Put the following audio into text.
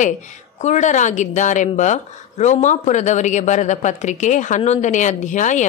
ಕುರುಡರಾಗಿದ್ದಾರೆಂಬ ರೋಮಾಪುರದವರಿಗೆ ಬರೆದ ಪತ್ರಿಕೆ 11ನೇ ಅಧ್ಯಾಯ.